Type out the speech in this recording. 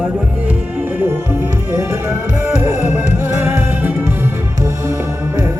ยนนี้มาอยู่กับพี่เถอะนะ แม่